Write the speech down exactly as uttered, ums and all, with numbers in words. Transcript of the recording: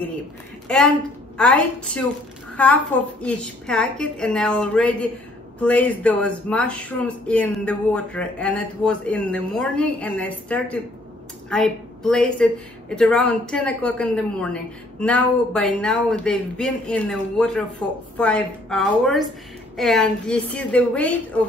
Гриб. And I took half of each packet and I already placed those mushrooms in the water, and it was in the morning, and I started, I placed it at around ten o'clock in the morning. Now, by now, they've been in the water for five hours, and you see the weight of